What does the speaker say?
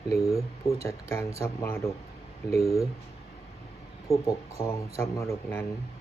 หรือผู้จัดการทรัพย์มรดก หรือ ผู้ปกครองทรัพย์มรดกนั้น